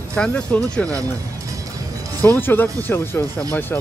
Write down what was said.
Sende sonuç önemli. Sonuç odaklı çalışıyorsun sen maşallah.